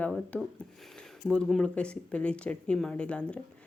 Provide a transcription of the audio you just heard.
ಯಾವತ್ತೂ ಬೂದುಗುಂಬಳಕಾಯಿ ಸಿಪ್ಪೆಲಿ ಚಟ್ನಿ ಮಾಡಿಲ್ಲ ಅಂದರೆ.